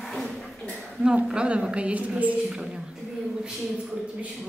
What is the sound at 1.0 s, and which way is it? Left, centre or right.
A woman's voice, centre.